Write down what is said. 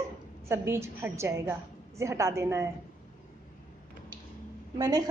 सब बीज हट जाएगा, इसे हटा देना है। मैंने।